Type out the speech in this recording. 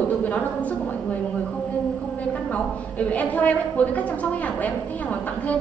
Từ cái đó là công sức của mọi người, mọi người không nên cắt máu. Bởi vì em theo em ấy, với cái cách chăm sóc khách hàng của em, khách hàng còn tặng thêm.